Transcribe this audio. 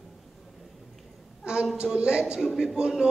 And to let you people know.